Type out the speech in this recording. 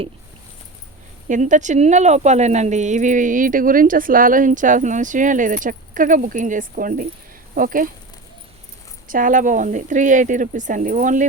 ఎంత చిన్న లోపాలేనండి ఇవి, వీటి గురించి అసలు ఆలోచించాల్సిన విషయమే లేదు. చక్కగా బుకింగ్ చేసుకోండి. ఓకే, చాలా బాగుంది. 380 రూపీస్ అండి ఓన్లీ.